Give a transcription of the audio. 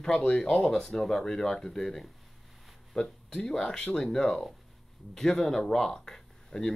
Probably all of us know about radioactive dating. But do you actually know, given a rock, and you